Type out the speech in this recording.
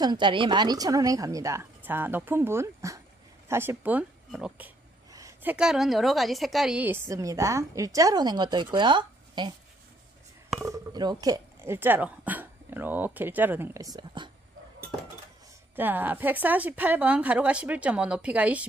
원짜리 12,000원에 갑니다. 자, 높은 분 40분 이렇게. 색깔은 여러가지 색깔이 있습니다. 일자로 된 것도 있고요. 네. 이렇게 일자로, 이렇게 일자로 된 거 있어요. 자, 148번 가로가 11.5, 높이가